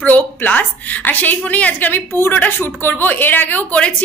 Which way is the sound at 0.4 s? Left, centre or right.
Left.